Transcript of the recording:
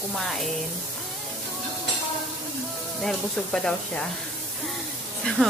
Kumain. Dahil busog pa daw siya. So,